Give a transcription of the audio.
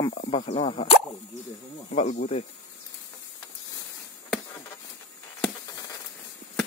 Bang khat lam a kha. Val gu te.